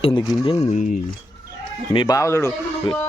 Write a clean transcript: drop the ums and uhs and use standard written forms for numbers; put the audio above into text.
ఎందుకు గింజైంది మీ బావ చూడు.